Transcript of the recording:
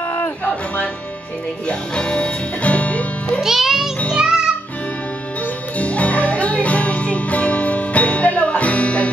Ikaw naman, sinahiya mo. Thank you. Yung dalawa.